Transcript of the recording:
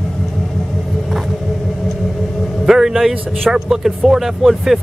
Very nice, sharp looking Ford F-150.